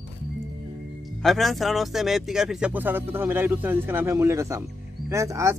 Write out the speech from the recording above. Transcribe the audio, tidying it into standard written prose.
Hi friends, hello नमस्ते, मैं इफ्तिकार फिर से आपको स्वागत करता हूँ मेरा यूट्यूब चैनल जिसका नाम है मुनलेट असम। फ्रेंड्स, आज